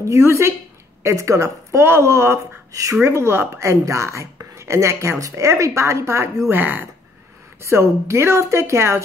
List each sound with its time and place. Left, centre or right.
0.0 s a woman's voice: right
2.7 s speech: right
6.5 s speech: right
7.6 s a woman's voice: right